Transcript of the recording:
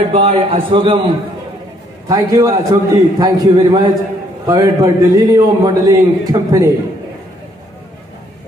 By Ashokam. Thank you, Ashokji. Thank you very much. Powered by Delineo Modeling Company.